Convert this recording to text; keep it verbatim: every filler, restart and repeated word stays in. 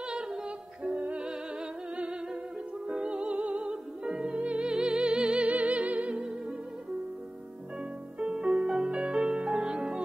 Le cœur troublé.